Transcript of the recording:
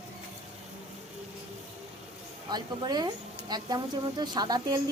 অল্প করে 1 চামচের মতো সাদা তেল।